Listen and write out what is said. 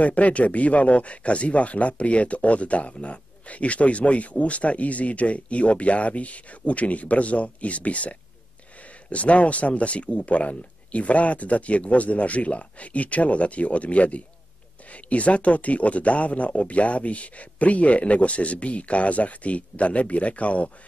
Je pređe bivalo, kazivah naprijed od davna, i što iz mojih usta iziđe i objavih, učinih brzo i zbi se. Znao sam da si uporan, i vrat da ti je gvozdena žila, i čelo da ti je od mjedi. I zato ti od davna objavih, prije nego se zbi kazah ti, da ne bi rekao,